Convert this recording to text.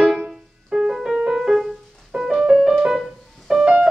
(no speech)